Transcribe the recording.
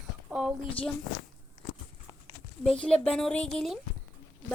Ağlayacağım. Bekle, ben oraya geleyim.